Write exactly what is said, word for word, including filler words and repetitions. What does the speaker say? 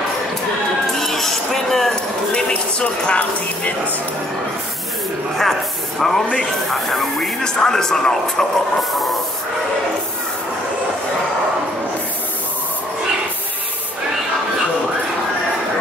Die Spinne nehme ich zur Party mit. Ha, warum nicht? An Halloween ist alles erlaubt.